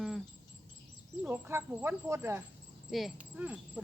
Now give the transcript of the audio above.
ม มันดกคักปลูกวันพุธอ่ะ ติ อืม